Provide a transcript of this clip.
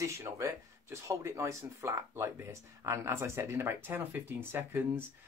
Of it, just hold it nice and flat like this, and as I said, in about 10 or 15 seconds,